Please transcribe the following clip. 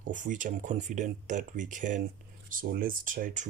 of which I'm confident that we can. So let's try to.